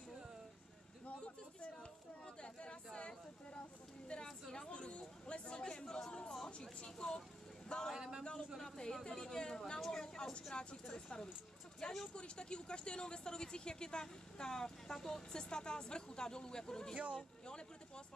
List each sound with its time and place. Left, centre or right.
1.0 s a sound: left
2.2 s chatter: left
4.1 s a sound: left
5.6 s chatter: centre
6.4 s speech: centre
7.6 s vehicle: left
7.9 s a sound: centre
8.2 s a man's voice: left
9.8 s a sound: centre
10.5 s speech: left
16.9 s speech: right
17.5 s speech: left